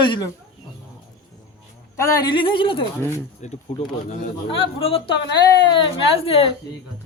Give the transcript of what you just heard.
হয়েছিল দাদা, রিলিজ হয়েছিল তো। একটু ফুটো করে না। হ্যাঁ, ফুটো করতে হবে না, এই ম্যাচ দে।